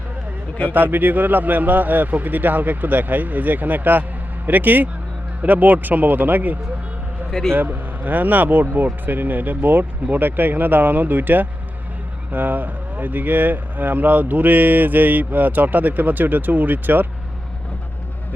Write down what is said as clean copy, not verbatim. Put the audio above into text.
তার ভিডিও করে লাভ নাই, আমরা প্রকৃতিটা হালকা একটু দেখাই। এই যে এখানে একটা, এটা কি? এটা বোট সম্ভবত নাকি? ফেরি। হ্যাঁ না, বোট, বোট ফেরি না, এটা বোট। বোট একটা এখানে দাঁড়ানো, দুইটা। এদিকে আমরা দূরে যেই চরটা দেখতে পাচ্ছি ওটা হচ্ছে উড়ির চর।